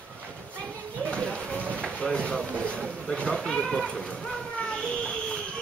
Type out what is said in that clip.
To je kapu. To je kapu za kopčega.